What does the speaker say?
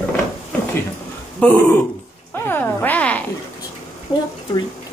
Boo! All right. 4, 3.